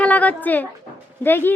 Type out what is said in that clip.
খেলা করছে দেখি।